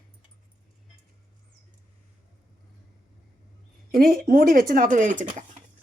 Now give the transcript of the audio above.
ഇനി മൂടി വെച്ച് നമുക്ക് വേവിച്ചെടുക്കാം.